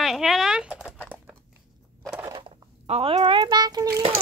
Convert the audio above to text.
Alright, head on. All the way back in the.